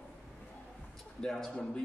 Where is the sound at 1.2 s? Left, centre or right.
Centre.